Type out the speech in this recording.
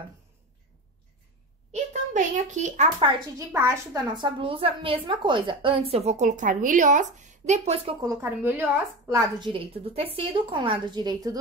E também aqui a parte de baixo da nossa blusa, mesma coisa. Antes eu vou colocar o ilhós, depois que eu colocar o meu ilhós, lado direito do tecido com lado direito do